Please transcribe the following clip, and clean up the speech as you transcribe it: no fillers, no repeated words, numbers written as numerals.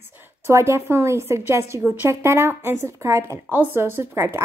So I definitely suggest you go check that out and subscribe, and also subscribe to